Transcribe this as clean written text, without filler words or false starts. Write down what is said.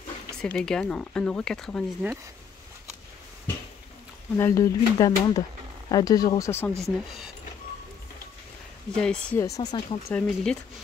C'est vegan, hein, 1,99 €. On a de l'huile d'amande à 2,79 €. Il y a ici 150 ml.